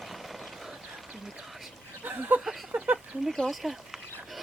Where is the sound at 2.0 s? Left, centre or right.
Right.